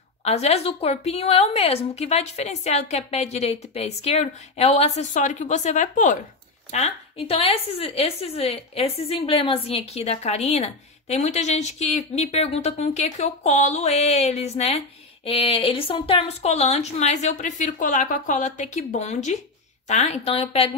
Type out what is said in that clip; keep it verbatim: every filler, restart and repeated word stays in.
Às vezes o corpinho é o mesmo, o que vai diferenciar o que é pé direito e pé esquerdo é o acessório que você vai pôr, tá? Então, esses, esses, esses emblemazinhos aqui da Karina, tem muita gente que me pergunta com o que que eu colo eles, né? É, eles são termos colantes, mas eu prefiro colar com a cola Tekbond, tá? Então, eu pego